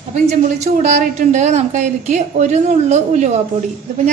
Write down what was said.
അപ്പോൾ ഇഞ്ചിപ്പുളി ചൂടാറിയിട്ടുണ്ട്. നമുക്ക് അതിലേക്ക് ഒരു നുള്ള് ഉലുവാപ്പൊടി, ഇതിപ്പോൾ